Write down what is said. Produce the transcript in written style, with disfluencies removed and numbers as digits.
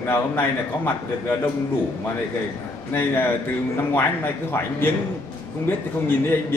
Là hôm nay là có mặt được đông đủ mà lại nay là từ năm ngoái năm nay cứ hỏi anh Biếng không biết thì không nhìn thấy anh.